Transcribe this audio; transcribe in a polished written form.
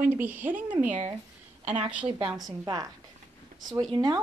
Going to be hitting the mirror and actually bouncing back. So what you now